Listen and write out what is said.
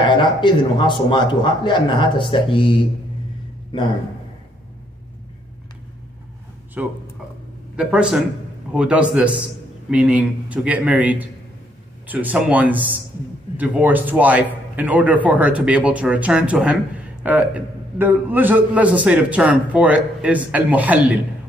إذنها صماتها لأنها تستحيي. نعم. So the person who does this, meaning to get married to someone's divorced wife in order for her to be able to return to him, the legislative term for it is al-muhallil.